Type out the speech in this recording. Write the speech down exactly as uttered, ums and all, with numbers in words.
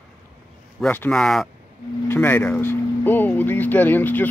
Rest of my tomatoes. Ooh, these dead ends just